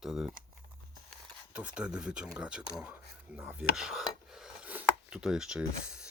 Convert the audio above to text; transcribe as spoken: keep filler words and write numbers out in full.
Wtedy, to wtedy wyciągacie to na wierzch. Tutaj jeszcze jest.